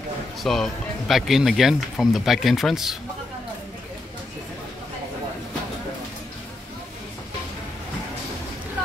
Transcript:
So back in again from the back entrance.